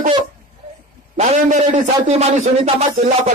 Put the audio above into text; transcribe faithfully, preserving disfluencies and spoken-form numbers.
నరేందర్ రెడ్డి సతీమణి సునీతమ్మ జిల్లా.